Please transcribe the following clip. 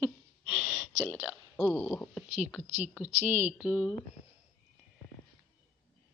चलो जाओ। ओह चीकू चीकू चीकू।